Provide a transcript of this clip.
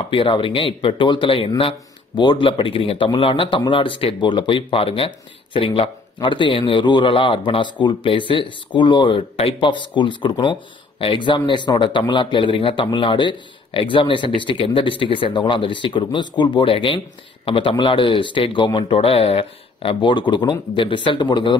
Appear ஆகுறீங்க, இப்போ 12th என்ன போர்டில் படிக்கிறீங்க, தமிழ்நாடுனா தமிழ்நாடு ஸ்டேட் போர்டில் போய் பாருங்க, சரிங்களா? அடுத்து ரூரலா அர்பனா school place, ஸ்கூலோ type of schools கொடுக்கணும். எக்ஸாமினேஷனோட தமிழ்நாட்டில் எழுதுறீங்கன்னா தமிழ்நாடு, எக்ஸாமினேஷன் டிஸ்ட்ரிக்ட் எந்த டிஸ்ட்ரிக்ட் சேர்ந்தவங்களோ அந்த டிஸ்ட்ரிக்ட் கொடுக்கணும். School board again நம்ம தமிழ்நாடு ஸ்டேட் கவர்மெண்ட்டோட போர்டு கொடுக்கணும். தென் ரிசல்ட் மோடுங்கிறது.